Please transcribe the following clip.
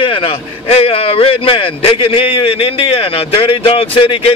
Hey, Red Man, they can hear you in Indiana. Dirty Dog City can